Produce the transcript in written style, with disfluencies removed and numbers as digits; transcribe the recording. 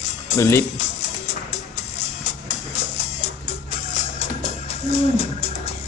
Delete.